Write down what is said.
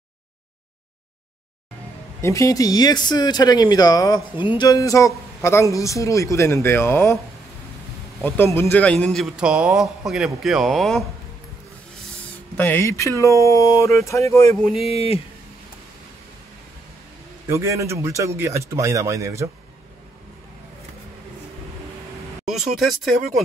인피니티 EX 차량입니다. 운전석 바닥 누수로 입고됐는데요. 어떤 문제가 있는지부터 확인해 볼게요. 일단 A 필러를 탈거해 보니 여기에는 좀 물자국이 아직도 많이 남아있네요. 그죠? 누수 테스트 해볼 건데.